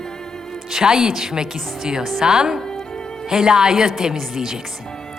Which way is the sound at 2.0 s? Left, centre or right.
Centre.